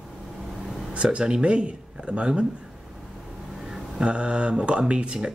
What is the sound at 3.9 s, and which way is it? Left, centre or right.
Speech, right.